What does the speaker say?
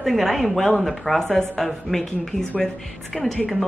Thing that I am well in the process of making peace with. It's gonna take a